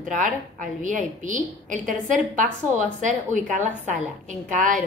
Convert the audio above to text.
Entrar al VIP. El tercer paso va a ser ubicar la sala en cada